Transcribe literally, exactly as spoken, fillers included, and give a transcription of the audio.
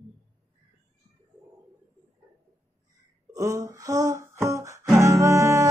ओ हो हो हवा।